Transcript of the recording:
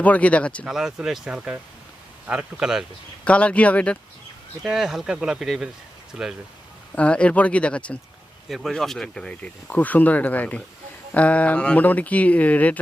এরপরে কি দেখাচ্ছেন? কালার চলে এসছে হালকা, আর একটু কালার আসবে। কালার কি হবে এটার? এটা হালকা গোলাপি টাইপের চলে আসবে। এরপরে কি দেখাচ্ছেন? এরপরে অস্ট্রেলিয়া একটা ভ্যারাইটি, এটা খুব সুন্দর একটা ভ্যারাইটি। মোটামুটি কি রেট?